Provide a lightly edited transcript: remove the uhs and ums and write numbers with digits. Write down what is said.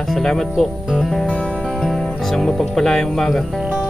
Salamat po. Isang mapagpalayang umaga.